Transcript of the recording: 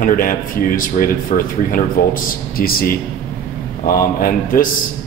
amp fuse rated for 300 volts DC. And this